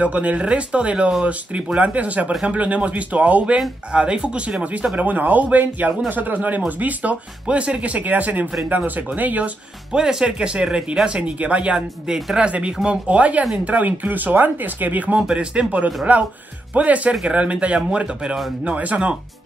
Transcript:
Con el resto de los tripulantes, o sea, por ejemplo, no hemos visto a Oven, a Daifuku sí le hemos visto, pero bueno, a Oven y a algunos otros no le hemos visto. Puede ser que se quedasen enfrentándose con ellos, puede ser que se retirasen y que vayan detrás de Big Mom, o hayan entrado incluso antes que Big Mom, pero estén por otro lado. Puede ser que realmente hayan muerto, pero no, eso no.